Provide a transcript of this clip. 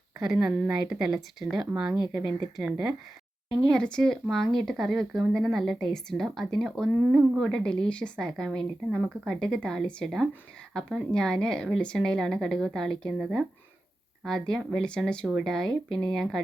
കറി നന്നായിട്ട് തിളച്ചിട്ടുണ്ട്, മാങ്ങയൊക്കെ വെന്തിട്ടുണ്ട്. തേങ്ങ അരച്ച് മാങ്ങയിട്ട് കറി വെക്കുമ്പോൾ തന്നെ നല്ല ടേസ്റ്റ് ഉണ്ടാവും. അതിനെ ഒന്നും കൂടെ ഡെലീഷ്യസ് ആക്കാൻ വേണ്ടിയിട്ട് നമുക്ക് കടുക് താളിച്ചിടാം. അപ്പം ഞാൻ വെളിച്ചെണ്ണയിലാണ് കടുക് താളിക്കുന്നത്. ആദ്യം വെളിച്ചെണ്ണ ചൂടായി, പിന്നെ ഞാൻ